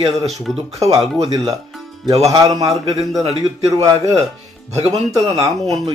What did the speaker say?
ಅದರ ಸುಖ ದುಃಖವಾಗುವುದಿಲ್ಲ. ವ್ಯವಹಾರ ಮಾರ್ಗದಿಂದ ನಡೆಯುತ್ತಿರುವಾಗ ಭಗವಂತನ ನಾಮವನ್ನು.